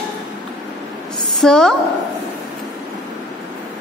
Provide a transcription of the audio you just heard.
S.